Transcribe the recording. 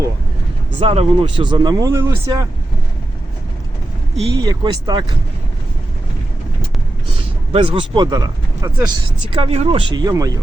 Зараз воно все занамулилося і якось так без господара. А це ж цікаві гроші, йо-моє.